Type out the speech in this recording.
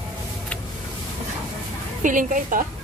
Feeling ko ito.